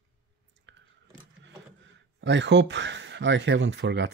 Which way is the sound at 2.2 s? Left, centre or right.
Right.